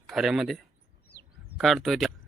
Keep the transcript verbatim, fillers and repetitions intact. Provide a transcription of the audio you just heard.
खाऱ्यामध्ये काढतोय ते.